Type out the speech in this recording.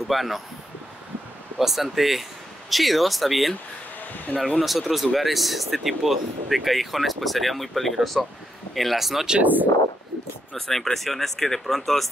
Urbano. Bastante chido, está bien. En algunos otros lugares este tipo de callejones pues sería muy peligroso en las noches. Nuestra impresión es que de pronto.